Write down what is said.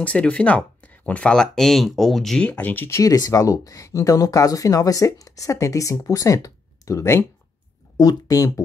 Seria o final. Quando fala em ou de, a gente tira esse valor. Então, no caso, o final vai ser 75%. Tudo bem? O tempo.